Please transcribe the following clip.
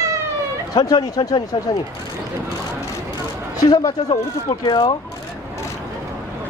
천천히, 천천히, 천천히. 시선 맞춰서 오른쪽 볼게요.